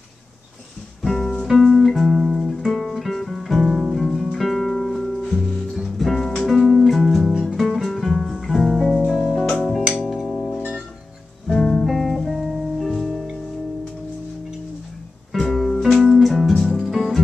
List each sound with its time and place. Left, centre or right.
1.0 s music: centre
11.4 s music: centre
11.8 s music: centre
12.4 s music: centre
15.3 s music: centre